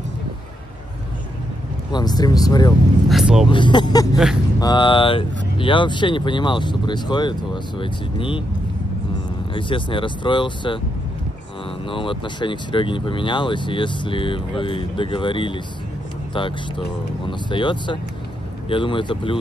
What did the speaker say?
Ладно, стрим не смотрел. Слава богу. Я вообще не понимал, что происходит у вас в эти дни. Естественно, я расстроился, но отношение к Сереге не поменялось. И если вы договорились так, что он остается, я думаю, это плюс.